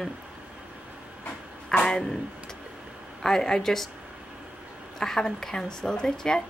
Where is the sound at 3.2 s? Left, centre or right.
Centre.